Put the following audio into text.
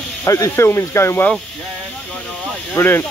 Hope the filming's going well. Yeah, it's going all right. Yeah. Brilliant.